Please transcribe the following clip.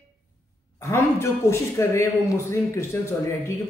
हम जो कोशिश कर रहे हैं वो Muslim Christian solidarity के।